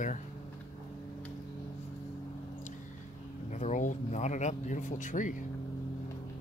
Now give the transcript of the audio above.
There. Another old knotted up beautiful tree.